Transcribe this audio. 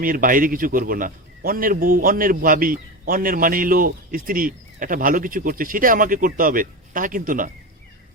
এর বাইরে কিছু করব না। অন্যের বউ, অন্যের ভাবি, অন্যের মানে এলো স্ত্রী একটা ভালো কিছু করছে, সেটা আমাকে করতে হবে তা কিন্তু না।